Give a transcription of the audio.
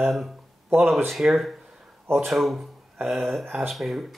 While I was here, Otto asked me